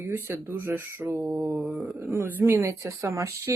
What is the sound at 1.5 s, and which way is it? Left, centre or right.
Mantra, centre.